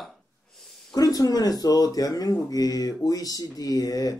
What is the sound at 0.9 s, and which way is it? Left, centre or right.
Speech, left.